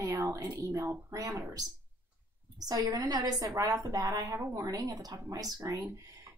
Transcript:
Mail and email parameters. So you're going to notice that right off the bat I have a warning at the top of my screen.